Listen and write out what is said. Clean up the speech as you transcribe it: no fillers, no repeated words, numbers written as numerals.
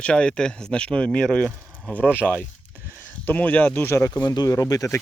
Втрачаєте значною мірою врожай. Тому я дуже рекомендую робити такі.